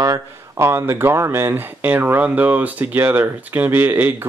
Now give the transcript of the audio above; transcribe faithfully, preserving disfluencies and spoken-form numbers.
On the Garmin and run those together. It's gonna be a